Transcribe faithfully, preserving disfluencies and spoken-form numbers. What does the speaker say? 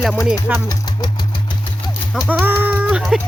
แล้วมื้อนี้ค่ำอ๋อ.